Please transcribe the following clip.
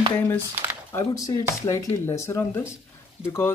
Time is, I would say it's slightly lesser on this because